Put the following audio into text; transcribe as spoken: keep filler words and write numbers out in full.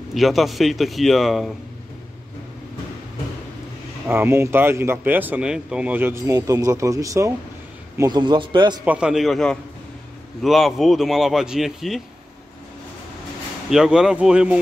Já tá feita aqui a, a montagem da peça, né? Então nós já desmontamos a transmissão, montamos as peças, Pata Negra já lavou, deu uma lavadinha aqui. E agora vou remontar.